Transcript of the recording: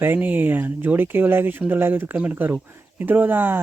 ભાઈની જોડી કેવી લાગી, સુંદર લાગી તો કમેન્ટ કરો મિત્રો.